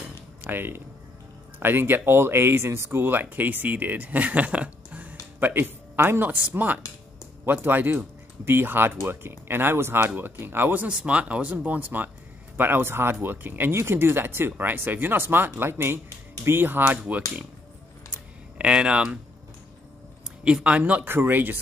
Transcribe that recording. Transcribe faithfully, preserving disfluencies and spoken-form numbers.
I, I didn't get all A's in school like Casey did. But if I'm not smart, what do I do? Be hardworking. And I was hardworking. I wasn't smart. I wasn't born smart, but I was hardworking. And you can do that too, right? So if you're not smart, like me, be hardworking. And um, if I'm not courageous,